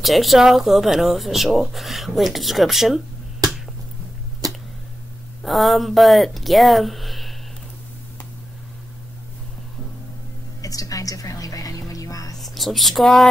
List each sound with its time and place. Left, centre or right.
0.0 s speech: centre
5.4 s speech: centre
12.4 s speech: centre